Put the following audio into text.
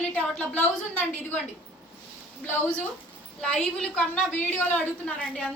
అట్లా బ్లౌజ్ ఉందండి, ఇదిగోండి బ్లౌజు. లైవ్లు కన్నా వీడియోలో అడుగుతున్నారండి.